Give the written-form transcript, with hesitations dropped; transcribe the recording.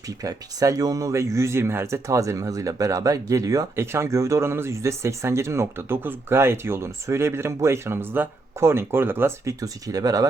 Ppi piksel yoğunluğu ve 120 Hz'e tazeleme hızıyla beraber geliyor. Ekran gövde oranımız %87.9, gayet iyi olduğunu söyleyebilirim. Bu ekranımızda Corning Gorilla Glass Victus 2 ile beraber.